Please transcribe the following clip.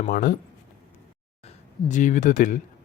ജീവിതത്തിൽ.